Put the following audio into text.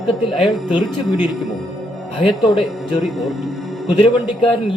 അയാൾ തെറിച്ചു വീണിരിക്കുമോ? ഭയത്തോടെ ജെറി ഓർത്തു. കുതിരവണ്ടിക്കാരൻ.